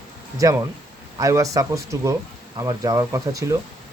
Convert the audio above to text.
যেমন, I was supposed to go, আমার যাওয়ার কথা ছিল।